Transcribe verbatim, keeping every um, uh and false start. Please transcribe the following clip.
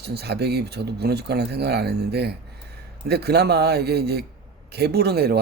이천사백이 저도 무너질 거라는 생각을 안 했는데, 근데 그나마 이게 이제 갭으로 내려와.